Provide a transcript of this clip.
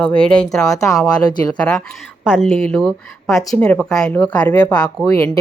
వేడైన తర్వాత ఆవాలు, జీలకర్ర, పల్లీలు, పచ్చిమిరపకాయలు, కరివేపాకు, ఎండు.